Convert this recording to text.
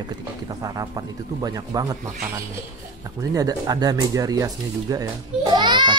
Ketika kita sarapan itu tuh banyak banget makanannya. Nah, kemudian ini ada meja riasnya juga ya.